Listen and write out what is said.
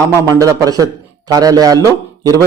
గ్రామ మండల పరిషత్ కార్యాలయాల్లో 20.